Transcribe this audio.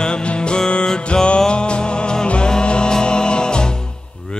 Remember, darling.